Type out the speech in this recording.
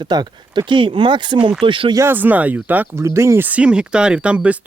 Так, такий максимум, той, що я знаю, так, в людині 7 гектарів, там без.